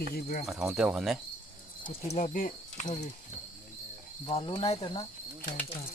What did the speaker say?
Athang teo khan ne. Kuti la bi, sorry. Balu nai to na.